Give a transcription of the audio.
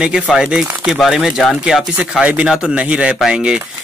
के फायदे के बारे में जान के आप इसे खाए बिना तो नहीं रह पाएंगे।